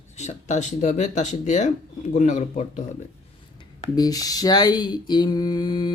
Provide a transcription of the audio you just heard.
তাসদিদ হবে, তাসদিদ দিয়ে গুণা করে পড়তে হবে। বিশাই ইম।